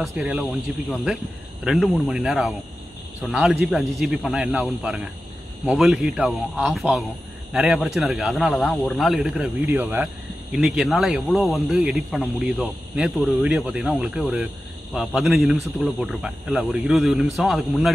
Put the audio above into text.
ஏரியாவில் 1 ஜிபிக்கு வந்து 2-3 மணி நேரம் ஆகும். So 4 GB 5 GB பண்ணால் என்ன ஆகும்னு பாருங்கள். மொபைல் ஹீட் ஆகும், ஆஃப் ஆகும், நிறையா பிரச்சனை இருக்குது. அதனால தான் ஒரு நாள் எடுக்கிற வீடியோவை இன்றைக்கி என்னால் எவ்வளோ வந்து எடிட் பண்ண முடியுதோ. நேற்று ஒரு வீடியோ பார்த்தீங்கன்னா உங்களுக்கு ஒரு 15 நிமிஷத்துக்குள்ளே போட்டிருப்பேன், இல்லை ஒரு 20 நிமிஷம் அதுக்கு முன்னாடி.